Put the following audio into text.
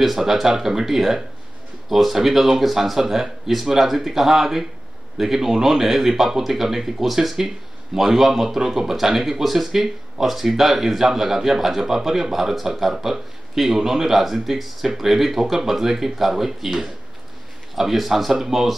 सदाचार कमेटी है तो सभी दलों के सांसद हैं, इसमें राजनीति कहाँ आ गई? लेकिन उन्होंने लिपापोती करने की कोशिश की, महुआ मोइत्रा को बचाने की कोशिश की और सीधा इल्जाम लगा दिया भाजपा पर या भारत सरकार पर कि उन्होंने राजनीति से प्रेरित होकर बदले की कार्रवाई की है। अब ये सांसद